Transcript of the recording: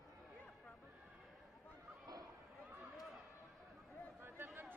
Yeah, probably. All right, then.